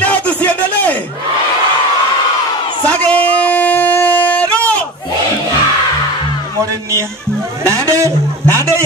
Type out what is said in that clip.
Tusiendelee. Sagero. Morenia. Nande.